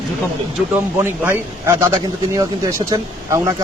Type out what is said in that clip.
জুটম বণিক ভাই, দাদা কিন্তু তিনিও কিন্তু এসেছেন। ওনাকে।